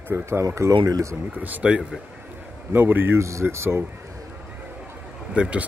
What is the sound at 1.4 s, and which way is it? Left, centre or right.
Speech, centre.